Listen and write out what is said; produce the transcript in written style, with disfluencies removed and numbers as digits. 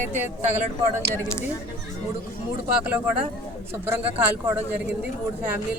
అయితే తగలడిపోవడం జరిగింది. మూడు పాకలో కూడా శుభ్రంగా కాలిపోవడం జరిగింది. 3 ఫ్యామిలీలు.